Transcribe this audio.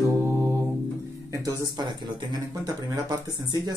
Do. Entonces, para que lo tengan en cuenta, primera parte sencilla,